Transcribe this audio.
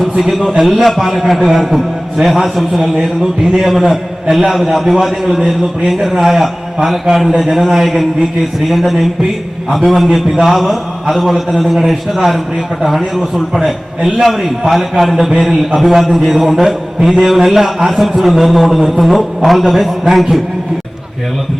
ആശംസിക്കുന്നു. എല്ലാ പാലക്കാട്ടുകാർക്കും സ്നേഹാശംസകൾ നേരുന്നു. TJMന് എല്ലാവിധ അഭിവാദ്യങ്ങളും നേരുന്നു. പ്രിയങ്കരനായ പാലക്കാടിന്റെ ജനനായകൻ VK Sreekandan MP, അഭിവന്ദ്യ പിതാവ്, അതുപോലെ തന്നെ നിങ്ങളുടെ ഇഷ്ടതാരം പ്രിയപ്പെട്ട ഹണി റോസ് ഉൾപ്പെടെ എല്ലാവരെയും പാലക്കാടിന്റെ പേരിൽ അഭിവാദ്യം ചെയ്തുകൊണ്ട് TJMന് എല്ലാ ആശംസകളും നേർന്നുകൊണ്ട് നിർത്തുന്നു. All the best, thank you. കേരളത്തിൽ.